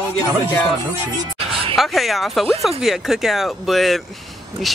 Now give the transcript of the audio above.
I really just want a milkshake. Okay, y'all, so we're supposed to be at Cookout, but you